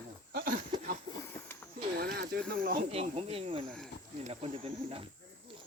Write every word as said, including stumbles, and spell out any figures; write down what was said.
หัวหน้าชุดต้องลอง ผมเองผมเองเลยนะนี่แหละคนจะเป็นผู้นำ